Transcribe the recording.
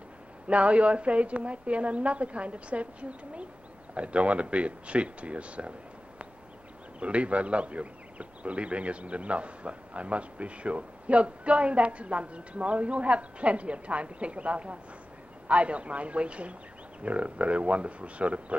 Now you're afraid you might be in another kind of servitude to me. I don't want to be a cheat to you, Sally. I believe I love you, but believing isn't enough. I must be sure. You're going back to London tomorrow. You'll have plenty of time to think about us. I don't mind waiting. You're a very wonderful sort of person.